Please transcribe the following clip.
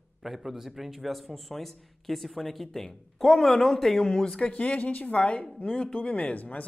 Para reproduzir, para a gente ver as funções que esse fone aqui tem. Como eu não tenho música aqui, a gente vai no YouTube mesmo. Mas